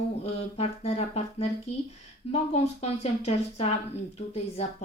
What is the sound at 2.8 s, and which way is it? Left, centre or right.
Speech, left.